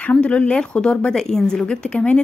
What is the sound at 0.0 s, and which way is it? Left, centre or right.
A woman's voice, centre.